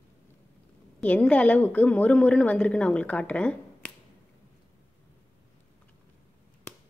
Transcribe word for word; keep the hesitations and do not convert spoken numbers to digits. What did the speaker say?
எந்த அளவுக்கு மொறு மொறுன்னு வந்திருக்குன்னு நான் உங்களுக்கு காட்டுறேன்.